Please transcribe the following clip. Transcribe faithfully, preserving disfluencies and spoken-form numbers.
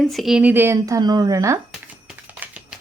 ಏನಿದೆ ಅಂತ ನೋಡೋಣ.